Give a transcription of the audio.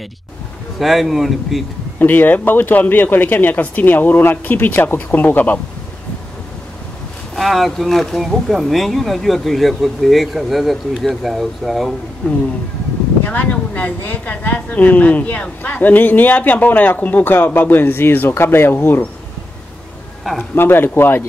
Simon Peter. Ndiyo, babu, tuambie kuelekea miaka 60 ya uhuru na kipi cha kukikumbuka babu? Tunakumbuka mengi, unajua tushakuzeeka sasa, tushasahau sahau. Jamani, unazeeka sasa, unabakia basi. Ni yapi ambayo unayakumbuka babu enzi hizo kabla ya uhuru? Mambo yalikuwaje?